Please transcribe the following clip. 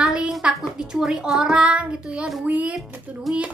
Maling, takut dicuri orang gitu ya, duit gitu, duit.